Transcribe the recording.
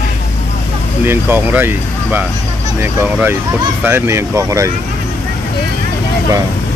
នាងកងរៃបាទនាងកងរៃពុទ្ធសែននាងកងរៃបាទ។